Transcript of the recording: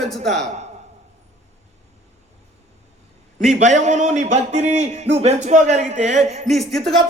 పెంచుతా. నీ భయమును నీ భక్తిని నువ్వు పెంచుకోగలిగితే నీ స్థితిగతులు.